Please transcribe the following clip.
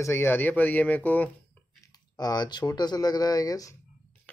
सही आ रही है, पर ये मेरे को छोटा सा लग रहा है I guess.